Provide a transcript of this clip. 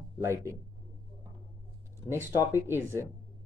lighting. Next topic is